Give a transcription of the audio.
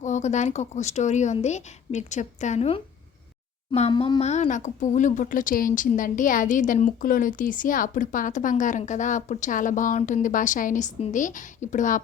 ఒకదానికి ఒక్కొక్క స్టోరీ ఉంది, మీకు చెప్తాను. మా అమ్మమ్మ నాకు పువ్వులు బుట్టలు చేయించిందండి. అది దాని ముక్కులోను తీసి, అప్పుడు పాత బంగారం కదా, అప్పుడు చాలా బాగుంటుంది, బాగా షైన్ ఇస్తుంది. ఇప్పుడు ఆ.